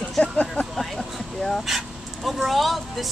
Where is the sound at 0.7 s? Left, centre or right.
Centre.